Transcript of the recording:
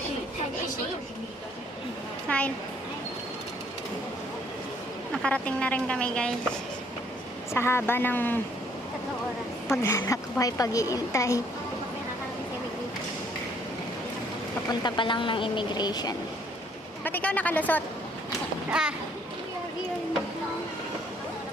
Smile. Nakarating na rin kami, guys. Sa haba ng 3 oras. Paglalakbay, pag-iintay. Papunta pa lang ng immigration. Ba't ikaw nakalusot? Ah.